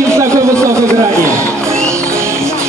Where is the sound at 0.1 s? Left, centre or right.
Right.